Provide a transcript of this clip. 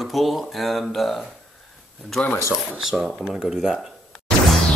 The pool and enjoy myself. So I'm gonna go do that.